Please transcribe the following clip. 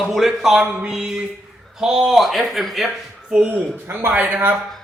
บูเลตตอนมีท่อ FMF full ทั้งใบนะครับ